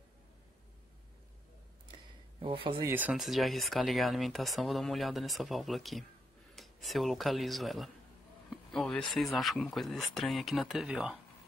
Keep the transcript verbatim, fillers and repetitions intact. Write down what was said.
Eu vou fazer isso antes de arriscar ligar a alimentação. Vou dar uma olhada nessa válvula aqui, se eu localizo ela. Vou ver se vocês acham alguma coisa estranha aqui na T V, ó.